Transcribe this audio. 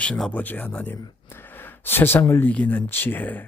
아버지 하나님, 세상을 이기는 지혜,